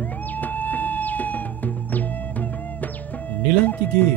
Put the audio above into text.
නිලන්තිගේ.